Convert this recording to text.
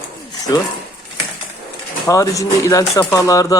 Şu. Haricinde ileriki safhalarda.